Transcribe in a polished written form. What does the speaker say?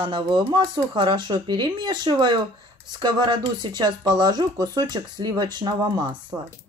Банановую массу хорошо перемешиваю. В сковороду сейчас положу кусочек сливочного масла.